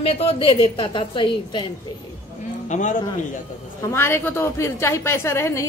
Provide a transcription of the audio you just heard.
हमें तो दे देता था सही टाइम पे। हमारा तो मिल जाता था। हमारे को तो फिर चाहे पैसा रहे नहीं।